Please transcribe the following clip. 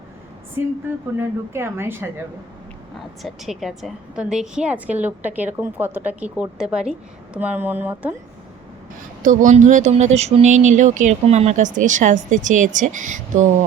Simple কোনো লুকে আমায় সাজাবে। আচ্ছা ঠিক আছে, তো দেখি আজকের লুকটা কীরকম, কতটা কি করতে পারি তোমার মন মতন। তো বন্ধুরা, তোমরা তো শুনেই নিলে ও কীরকম আমার কাছ থেকে সাজতে চেয়েছে। তো।